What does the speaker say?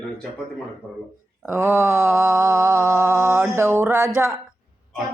ನಂಗೆ ಚಪಾತಿ ಮಾಡಕ್ ಬರಲ್ಲ. ಓ ಡೌರಾಜ.